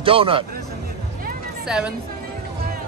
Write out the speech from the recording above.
Donut. 7.